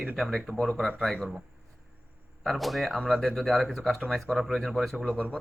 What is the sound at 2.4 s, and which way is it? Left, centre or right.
Speech, centre.